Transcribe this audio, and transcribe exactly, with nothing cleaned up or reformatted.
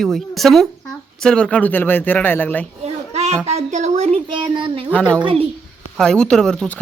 होय समू, चल बरं, काढू त्याला बाहेर, ते रडायला लागलाय. काय आता त्याला वर निघता येणार नाही. उतर हा ना हो. खाली. हा, उतर बरं तूच.